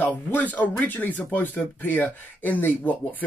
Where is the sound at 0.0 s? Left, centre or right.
Left.